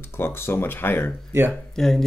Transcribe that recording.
clock so much higher. Yeah, indeed.